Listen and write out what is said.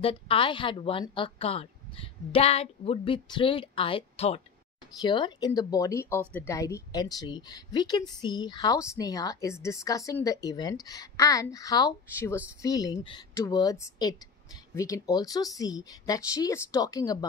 That I had won a car. Dad would be thrilled, I thought. Here in the body of the diary entry, we can see how Sneha is discussing the event and how she was feeling towards it. We can also see that she is talking about